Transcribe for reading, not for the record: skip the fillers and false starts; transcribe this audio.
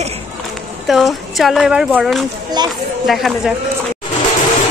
তো চলো এবার বরণ দেখানো যাক।